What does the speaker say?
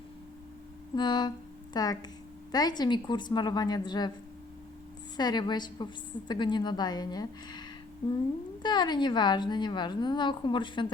No, tak. Dajcie mi kurs malowania drzew. Serio, bo ja się po prostu do tego nie nadaję, nie? No, ale nieważne, nieważne. No, humor świąteczny.